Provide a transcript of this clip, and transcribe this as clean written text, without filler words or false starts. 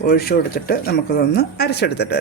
ഒഴിച്ചു കൊടുത്തിട്ട് നമുക്കതൊന്ന് അരച്ചെടുത്തിട്ട്.